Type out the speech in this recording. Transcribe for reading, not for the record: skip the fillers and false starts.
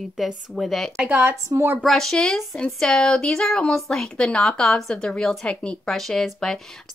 This with it. I got more brushes, and so these are almost like the knockoffs of the Real Technique brushes, but I just